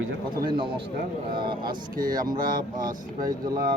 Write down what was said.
প্রথমে নমস্কার। আজকে আমরা সিপাহীজলা।